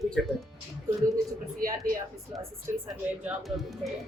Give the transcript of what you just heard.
చెప్పారు. తుళ్ళూరు నుంచి ఇక్కడ సిఆర్డి ఆఫీస్లో అసిస్టెంట్ సర్వే జాబ్లో.